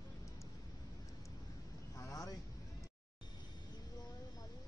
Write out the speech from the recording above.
Harare.